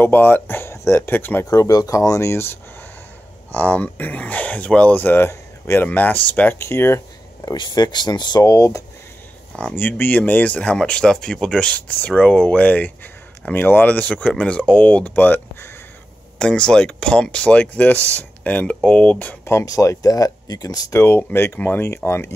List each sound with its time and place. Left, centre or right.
0.0 s speech: left
1.4 s speech: left
3.5 s speech: left
6.6 s speech: left
7.4 s speech: left
9.8 s speech: left
16.3 s speech: centre
19.6 s speech: left
20.9 s speech: left